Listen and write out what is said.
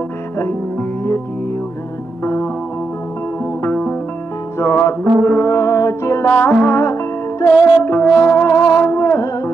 anh biết yêu lần nào. Giọt mưa trên lá thơ thoáng.